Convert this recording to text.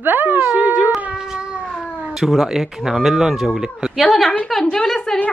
شو رأيك نعمل لهم جولة؟ يلا نعمل لكم جولة سريعة.